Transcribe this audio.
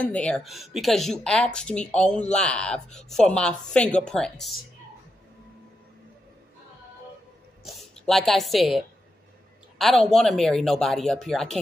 There because you asked me on live for my fingerprints. Like I said, I don't want to marry nobody up here. I can't.